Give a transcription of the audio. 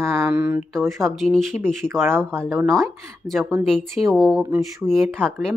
তো সব জিনিসই বেশি করা ভালো নয়। যখন দেখছি ও শুয়ে থাকলে।